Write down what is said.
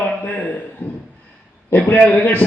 வந்து எப்படியாவது ரிகர்சல்.